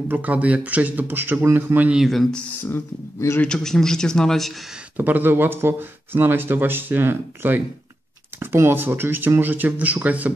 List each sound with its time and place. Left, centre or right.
0.1 s speech: right
2.6 s speech: left
3.5 s speech: centre
4.9 s speech: right